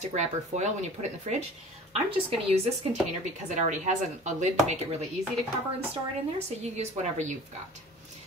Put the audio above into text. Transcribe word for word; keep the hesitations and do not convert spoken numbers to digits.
Wrap or foil when you put it in the fridge. I'm just gonna use this container because it already has a, a lid to make it really easy to cover and store it in there, so you use whatever you've got.